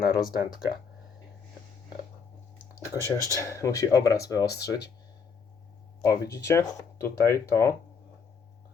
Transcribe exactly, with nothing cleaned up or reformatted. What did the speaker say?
Rozdętka. Tylko się jeszcze musi obraz wyostrzyć. O, widzicie? Tutaj to.